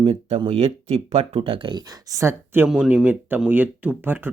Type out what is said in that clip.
నిమిత్తము ఎత్తి పట్టుటకై, సత్యము నిమిత్తము ఎత్తు పట్టు.